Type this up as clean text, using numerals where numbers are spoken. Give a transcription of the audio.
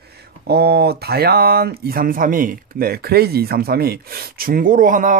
다얀 2332, 네, 크레이지 2332 중고로 하나.